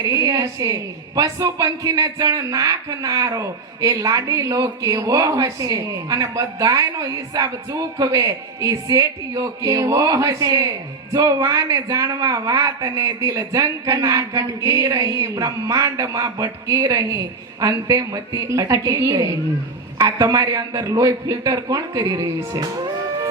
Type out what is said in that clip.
હશે. પશુ પંખીને ચણ નાખનારો એ લાડીલો કેવો હશે? અને બધાયનો હિસાબ ચૂકવે એ શેઠિયો કેવો હશે? જો વાને જાણવા વાત ને દિલ ઝંખના ખટકી રહી, બ્રહ્માંડમાં ભટકી રહી, અંતે મતી અટકી ગઈ. આ તમારી અંદર લોહી ફિલ્ટર કોણ કરી રહ્યું છે?